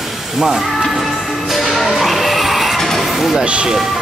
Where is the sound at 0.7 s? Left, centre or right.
Centre.